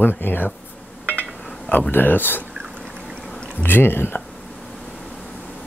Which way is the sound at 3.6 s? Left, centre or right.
Left.